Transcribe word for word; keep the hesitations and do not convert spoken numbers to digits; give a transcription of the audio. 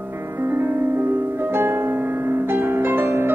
(no speech)